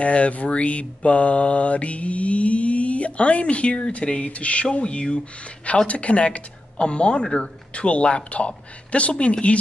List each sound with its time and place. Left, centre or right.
0.0 s mantra: left
4.7 s speech: left
5.9 s mantra: left